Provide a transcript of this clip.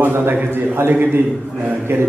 जाँदाखेरि चाहिँ अलिकति के अरे।